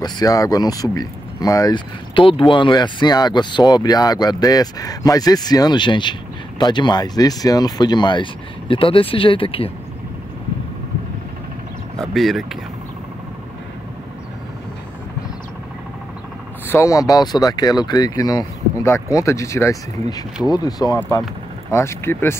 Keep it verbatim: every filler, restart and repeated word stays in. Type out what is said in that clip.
Se a água não subir. Mas todo ano é assim, a água sobe, a água desce. Mas esse ano, gente, tá demais. Esse ano foi demais. E tá desse jeito aqui. Na beira aqui. Só uma balsa daquela, eu creio que não, não dá conta de tirar esse lixo todo. Só uma pá. Acho que precisa.